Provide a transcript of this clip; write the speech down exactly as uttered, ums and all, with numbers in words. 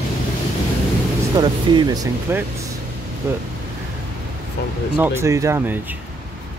It's got a few missing clips, but not too damaged.